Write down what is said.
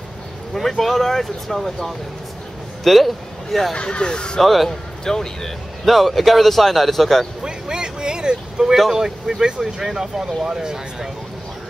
When we boiled ours, it smelled like almonds. Did it? Yeah, it did. Okay. Don't eat it. No, it got rid of the cyanide. It's okay. We ate it, but we had to, like, we basically drained off all the water and stuff.